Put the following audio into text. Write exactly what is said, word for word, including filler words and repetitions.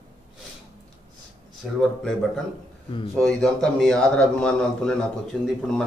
Silver play button. So ఇదంతా మీ ఆదర అభిమానాలతోనే నాకు వచ్చింది. ఇప్పుడు మన.